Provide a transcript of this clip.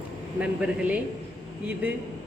நண்பர்களே, இது